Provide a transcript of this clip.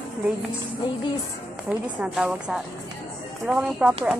Ladies. Ladies. Ladies na tawag sa... Wala kaming proper.